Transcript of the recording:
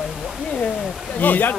你。